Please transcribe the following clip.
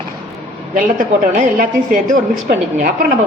வெல்லத்தை போட்டோன்னே எல்லாத்தையும் சேர்த்து ஒரு மிக்ஸ் பண்ணிக்கோங்க. அப்புறம் நம்ம